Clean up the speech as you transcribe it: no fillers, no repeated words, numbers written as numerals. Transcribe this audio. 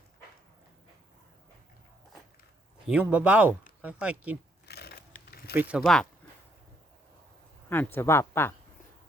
หิวเบาๆ ค่อยๆ กิน ไปสวาบ ห้ามสวาบปาก